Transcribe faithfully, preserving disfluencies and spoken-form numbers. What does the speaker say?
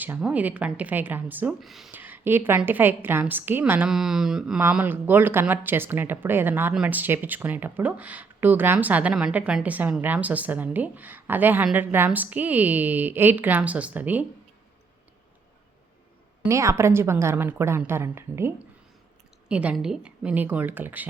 ఇది twenty five grams. ఈ twenty five గ్రామ్స్కి మనం మామూలు గోల్డ్ కన్వర్ట్ చేసుకునేటప్పుడు, ఏదైనా ఆర్నమెంట్స్ చేయించుకునేటప్పుడు టూ గ్రామ్స్ అదనం, అంటే twenty seven grams వస్తుందండి. అదే హండ్రెడ్ గ్రామ్స్కి ఎయిట్ గ్రామ్స్ వస్తుంది. అపరంజి బంగారం అని కూడా అంటారంటండి. ఇదండి mini gold collection.